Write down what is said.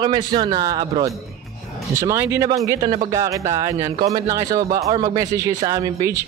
Documents nyo na abroad. Sa mga hindi nabanggit na napagkakitaan yan, comment lang kayo sa baba or mag-message kayo sa aming page.